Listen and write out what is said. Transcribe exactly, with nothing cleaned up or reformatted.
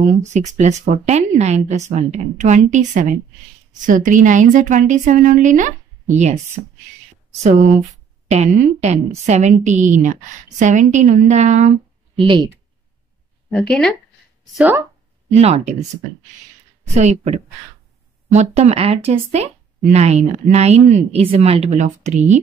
Six plus four ten, nine plus one ten, twenty seven. So three nines twenty seven ఓన్లీనా? Yes. So ten ten seventeen, seventeen ఉందా? లేదు. ఓకేనా? So not divisible. So ఇప్పుడు మొత్తం add చేస్తే nine, nine is a multiple of three.